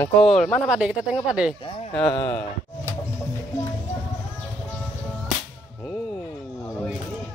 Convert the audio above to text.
Angkul, mana Pade? Kita tengok Pade.